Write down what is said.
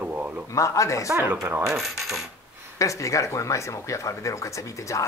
Ruolo. Ma adesso... Bello però, insomma. Per spiegare come mai siamo qui a far vedere un cacciavite giallo.